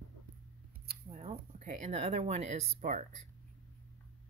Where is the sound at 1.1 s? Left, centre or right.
Centre.